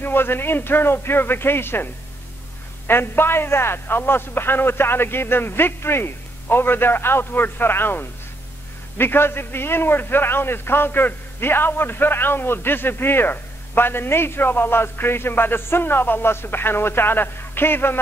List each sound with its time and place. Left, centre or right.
0.0 s a man's voice: left
2.9 s a man's voice: left